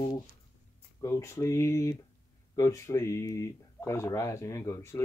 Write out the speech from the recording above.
Go to sleep. Go to sleep. Close your eyes and go to sleep.